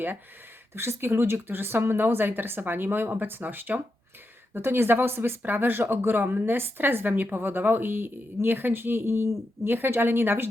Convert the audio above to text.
Tych wszystkich ludzi, którzy są mną zainteresowani, moją obecnością, no to nie zdawał sobie sprawy, że ogromny stres we mnie powodował i niechęć, ale nienawiść.